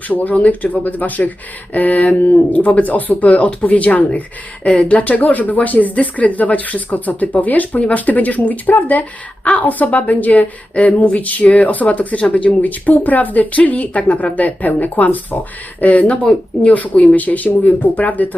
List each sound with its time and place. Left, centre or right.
0.1 s a woman's voice: left